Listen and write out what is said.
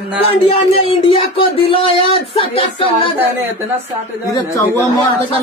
पंड्या ने इंडिया को दिलाया शतक। इतना साट इधर चौवा मार।